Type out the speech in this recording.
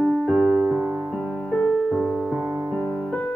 (no speech)